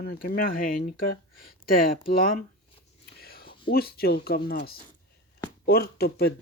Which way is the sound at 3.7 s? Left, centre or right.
Left.